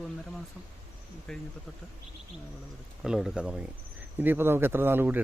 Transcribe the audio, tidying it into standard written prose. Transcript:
1.5 മാസം കഴിഞ്ഞപ്പോൾ തൊട്ട് വിളവെടുക്കും. വെള്ളമെടുക്കാൻ തുടങ്ങി. ഇനിയിപ്പോൾ നമുക്ക് എത്ര നാൾ കൂടി?